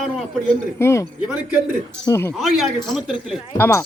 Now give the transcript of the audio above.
அப்படி என்று இவனுக்கென்று ஆழியாகிய சமுத்திரத்திலே ஆமா.